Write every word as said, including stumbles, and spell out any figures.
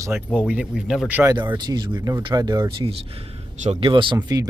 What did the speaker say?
Like, well, we, we've never tried the R Ts. We've never tried the R Ts. So give us some feedback.